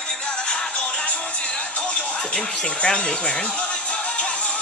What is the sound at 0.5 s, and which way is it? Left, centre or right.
Music, left.